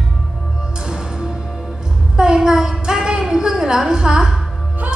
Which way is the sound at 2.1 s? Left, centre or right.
Centre.